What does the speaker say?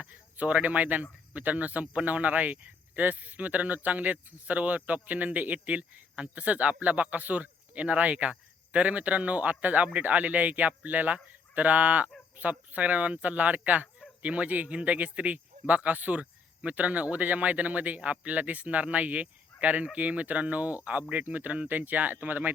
चोराडे मैदान मित्रांनो संपन्न होणार आहे. तसंच मित्रांनो, चांगले सर्व टॉपचे नंदी येतील आणि तसंच आपला बकासूर येणार आहे का? तर मित्रांनो, आत्ताच अपडेट आलेले आहे की आपल्याला तर सर्वांचा लाडका ती म्हणजे हिंदकेसरी बकासूर मित्रांनो उद्याच्या मैदानामध्ये आपल्याला दिसणार नाही आहे. कारण की मित्रांनो, अपडेट मित्रांनो त्यांच्या तुम्हाला माहिती.